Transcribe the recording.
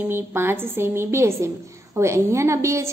5 semi, 2 semi. હવે અહીંયાના બે છે.